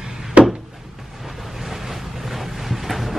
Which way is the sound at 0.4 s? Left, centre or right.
Right.